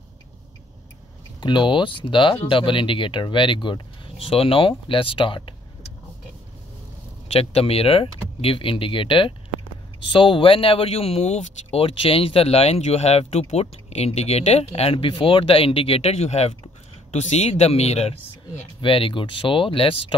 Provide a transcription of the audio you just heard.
Close the double indicator. Very good. Yeah. So now let's start. Okay. Check the mirror, give indicator. So whenever you move or change the line, you have to put indicator, and before the indicator you have to see the mirror. Yeah. Very good. So let's start.